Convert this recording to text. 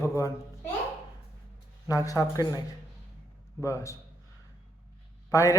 ભગવાન. નાક સાફ કરી નાખ. બસ. પાણી.